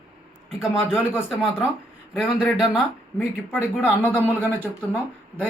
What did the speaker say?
ఇక మా జోలికి వస్తే మాత్రం రేవంత్ రెడ్డి అన్న, మీకు ఇప్పటికి కూడా అన్నదమ్ములుగానే చెప్తున్నాం.